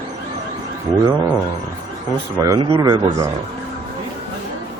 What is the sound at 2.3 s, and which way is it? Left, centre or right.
Speech, centre.